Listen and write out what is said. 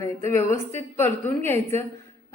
तर व्यवस्थित परतून घ्यायचं.